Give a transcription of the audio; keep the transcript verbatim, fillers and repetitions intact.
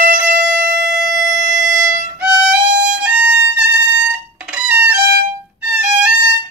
(no speech)